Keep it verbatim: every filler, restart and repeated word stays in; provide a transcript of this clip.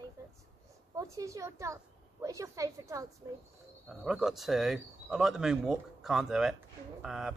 Favourites. What is your dance? What is your favourite dance move? Uh, well, I've got two. I like the moonwalk, can't do it. Mm-hmm. Uh,